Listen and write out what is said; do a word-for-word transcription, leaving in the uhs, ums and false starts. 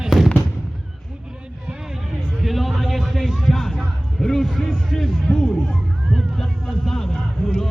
Udręczeni tyloma nieszczęściami, ruszywszy w bój, poddano zamek królowi.